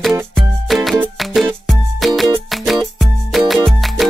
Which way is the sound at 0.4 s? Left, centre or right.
Centre.